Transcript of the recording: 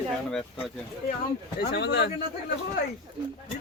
ব্যস্ত আছে। এই।